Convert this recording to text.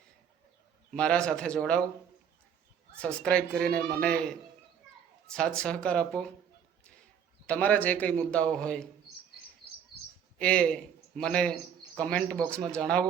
મારા સાથે જોડાઓ, સબસ્ક્રાઈબ કરીને મને સાથ સહકાર આપો. તમારા જે કંઈ મુદ્દાઓ હોય એ મને કમેન્ટ બોક્સમાં જણાવો.